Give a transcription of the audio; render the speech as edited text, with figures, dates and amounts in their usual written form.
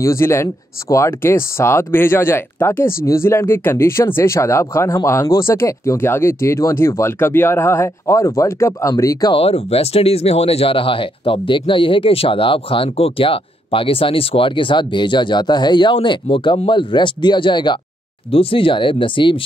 New Zealand squad के साथ भेजा जाए ताकि इस न्यूजीलैंड की कंडीशन से शादाब खान हम आहंग हो सकें, क्योंकि आगे T20 world cup भी आ रहा है और वर्ल्ड कप अमेरिका और वेस्ट इंडीज में होने जा रहा है। तो अब देखना यह है कि शादाब खान को क्या पाकिस्तानी स्क्वाड के साथ भेजा जाता है या उन्हें मुकम्मल रेस्ट दिया जाएगा। दूसरी जानिब नसीम।